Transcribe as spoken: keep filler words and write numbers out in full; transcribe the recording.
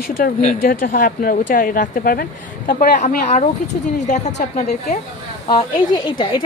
টিস্যুটার NEET যেটা হয় আপনারা ওইটা রাখতে পারবেন। তারপরে আমি আরও কিছু জিনিস দেখাচ্ছি আপনাদেরকে। এই যে এটা, এটা।